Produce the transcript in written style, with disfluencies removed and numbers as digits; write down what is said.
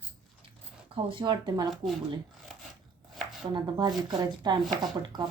खाऊशी वाटते मला कोबुले, पण आता भाजी करायची टाईम पटापट.